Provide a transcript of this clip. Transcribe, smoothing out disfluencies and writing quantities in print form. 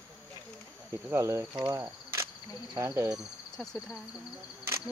ปิดไว้ก่อนเลยเพราะว่า ช้างเดิน ช็อตสุดท้ายแล้ว